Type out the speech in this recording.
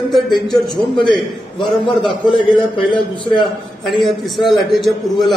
Danger झोनमध्ये वारंवार दाखवल्या गेल्या, पहिल्या, दुसऱ्या आणि या तिसऱ्या लाटेच्या पूर्वेला.